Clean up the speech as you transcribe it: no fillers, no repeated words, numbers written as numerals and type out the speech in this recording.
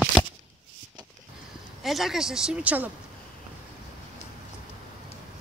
Evet arkadaşlar, şimdi çalım.